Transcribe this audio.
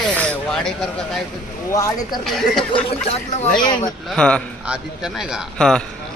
वाडेकर का काय ते? वाडेकर टाकलं. लय आहे म्हटलं. आदित्य नाही का? हा.